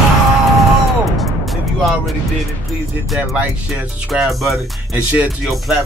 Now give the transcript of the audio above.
If you already did it, please hit that like, share, subscribe button, and share it to your platform.